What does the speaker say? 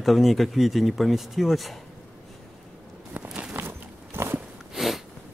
Это в ней, как видите, не поместилось.